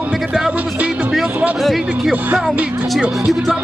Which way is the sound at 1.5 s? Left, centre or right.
Centre.